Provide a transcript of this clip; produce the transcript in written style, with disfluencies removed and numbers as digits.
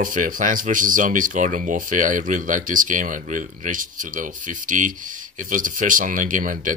Warfare, Plants vs. Zombies Garden Warfare. I really like this game. I really reached to level 50. It was the first online game that